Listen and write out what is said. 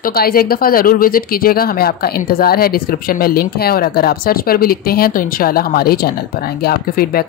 तो गाइस एक दफ़ा ज़रूर विज़िट कीजिएगा, हमें आपका इंतज़ार है। डिस्क्रिप्शन में लिंक है और अगर आप सर्च पर भी लिखते हैं तो इंशाल्लाह हमारे चैनल पर आएंगे। आपके फीडबैक।